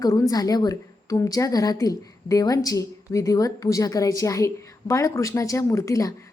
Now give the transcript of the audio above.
करून झाल्यावर तुमच्या घरातील देवांची विधिवत पूजा करायची आहे. बाळकृष्णाच्या मूर्तीला.